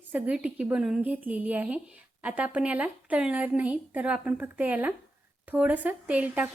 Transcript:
सगळी टिक्की बनवून घेतलेली आहे. आता आपण याला तळणार नाही, तर आपण फक्त याला थोडंसं तेल टाकून.